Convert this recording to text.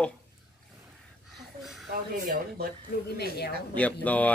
เรียบร้อย